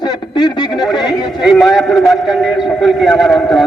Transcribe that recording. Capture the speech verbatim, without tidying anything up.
নির্বিঘ্নে এই মায়াপুর বাস স্ট্যান্ডের সকলকে আমার অন্তর।